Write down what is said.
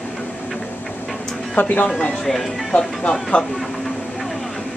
Puppy, don't eat my chair. Puppy, no, puppy.